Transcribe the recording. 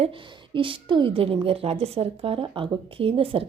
ಇಷ್ಟು ಇದ್ದರೆ ನಿಮಗೆ ರಾಜ್ಯ ಸರ್ಕಾರ ಹಾಗೂ ಕೇಂದ್ರ ಸರ್ಕಾರ.